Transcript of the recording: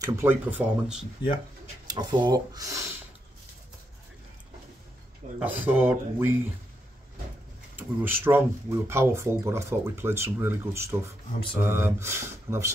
Complete performance. Yeah. I thought we were strong, we were powerful, but I thought we played some really good stuff. Absolutely. And I've